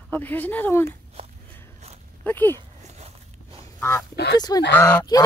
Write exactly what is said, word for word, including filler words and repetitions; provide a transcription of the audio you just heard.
Oh, here's another one. Looky. Eat this one. Get